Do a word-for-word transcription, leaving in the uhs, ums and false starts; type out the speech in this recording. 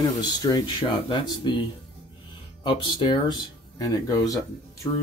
Kind of a straight shot. That's the upstairs, and it goes up through.